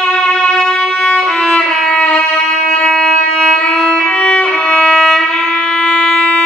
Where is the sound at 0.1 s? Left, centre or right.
Centre.